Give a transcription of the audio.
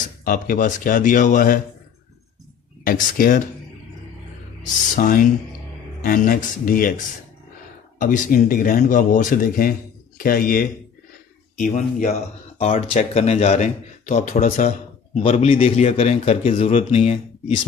आपके पास क्या दिया हुआ है, x square sine n x d x। अब इस इंटीग्रैंड को आप गौर से देखें, क्या ये इवन या ऑड चेक करने जा रहे हैं, तो आप थोड़ा सा वर्बली देख लिया करें, करके ज़रूरत नहीं है।